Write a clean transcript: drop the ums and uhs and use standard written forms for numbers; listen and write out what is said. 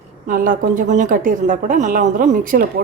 நல்லா கொஞ்சம் கொஞ்சம் கட்டி இருந்தால் கூட நல்லா வந்துடும். மிக்சியில் போட்டு.